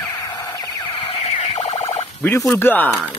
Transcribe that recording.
Beautiful gun.